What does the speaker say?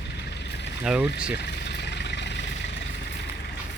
હવે ઉઠશે.